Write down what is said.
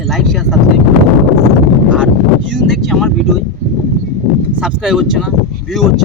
Like, share, subscribe করে দিও। আর কিছুদিন দেখছি আমার ভিডিওয় সাবস্ক্রাইব হচ্ছে না, ভিউ হচ্ছে।